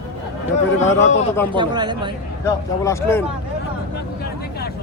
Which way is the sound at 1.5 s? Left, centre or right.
Centre.